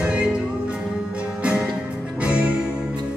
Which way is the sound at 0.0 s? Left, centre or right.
Centre.